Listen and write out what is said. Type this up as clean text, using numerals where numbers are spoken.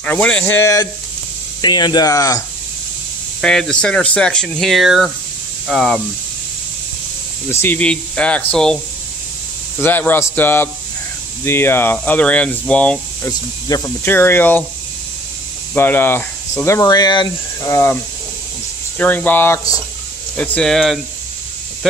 I went ahead and painted the center section here, the CV axle, because that rusts up. The other ends won't. It's different material. But so them are in. Steering box, it's in.